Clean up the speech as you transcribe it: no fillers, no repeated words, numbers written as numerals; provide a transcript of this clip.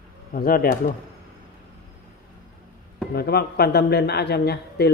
Còn rất là đẹp luôn. Và các bác quan tâm lên mã cho em nhé.